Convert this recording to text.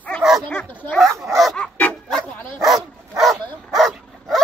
زي ما انت شايف، ارفع عليا كده، ارفع عليا.